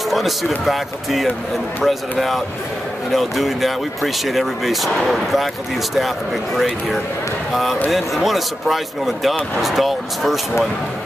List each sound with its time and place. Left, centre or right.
0.1 s speech: centre